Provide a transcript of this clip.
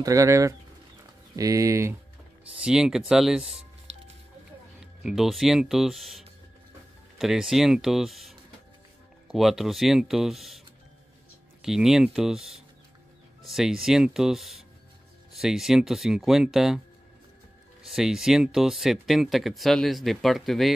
Entregar, a ver, 100 quetzales, 200, 300, 400, 500, 600, 650, 670 quetzales de parte de